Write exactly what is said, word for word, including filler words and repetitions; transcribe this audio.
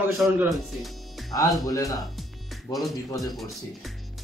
আমাকে স্মরণ করা হয়েছে। আর বলে না, বড় বিপদে পড়ছি।